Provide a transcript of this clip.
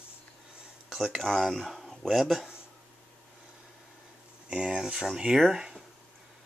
Click on Web, and from here,